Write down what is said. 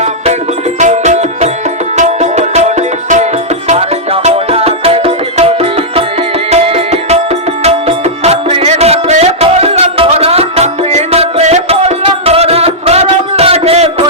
বেগুন তুলিতে, ও ললিতে, আর যাব না বেগুন তুলিতে। হাতে নাতে পড়লাম ধরা, হাতে নাতে পড়লাম ধরা, শরম লাগে।